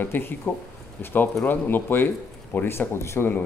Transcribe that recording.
Estratégico, el Estado peruano no puede, por esta Constitución del